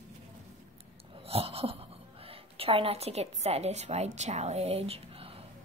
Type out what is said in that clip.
Try not to get satisfied challenge.